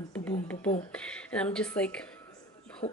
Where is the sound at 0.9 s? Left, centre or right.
Centre.